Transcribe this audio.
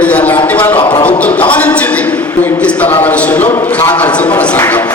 లాంటి వాళ్ళు ఆ ప్రభుత్వం గమనించింది. ఇంటి స్థలాల విషయంలో సహకరించింది మన సంఘం.